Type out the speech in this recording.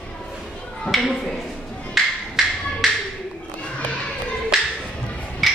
Como fer?